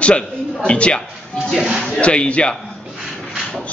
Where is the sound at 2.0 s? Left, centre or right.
Left.